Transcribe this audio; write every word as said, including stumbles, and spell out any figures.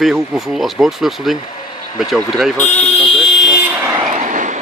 Hoe ik me voel als bootvluchteling. Een beetje overdreven wat ik natuurlijk aan zeg. Maar...